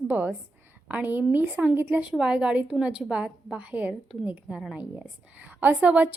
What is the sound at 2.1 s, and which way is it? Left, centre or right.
A woman's voice, centre.